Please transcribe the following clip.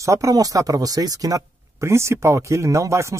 Só para mostrar para vocês que na principal aqui ele não vai funcionar.